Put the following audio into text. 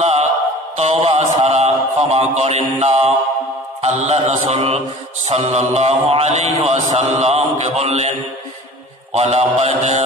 তওবা ছাড়া ক্ষমা করেন না। আল্লাহ রাসূল সাল্লাল্লাহু আলাইহি ওয়াসাল্লামকে বললেন, ওয়ালাকাদ।